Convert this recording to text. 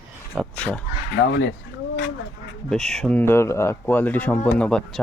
আচ্ছা। Double S. বেশ সুন্দর কোয়ালিটি সম্পন্ন বাচ্চা।